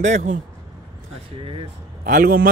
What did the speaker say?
Pendejo. Así es. Algo más.